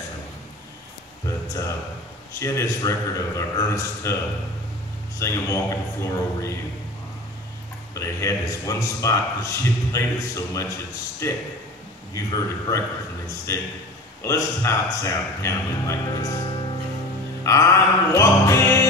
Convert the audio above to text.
But she had this record of Ernest Tubb singing Walking the Floor Over You. But it had this one spot that she had played it so much it'd stick. You've heard the records and they stick. Well, this is how it sounded. It kind of went like this. I'm walking.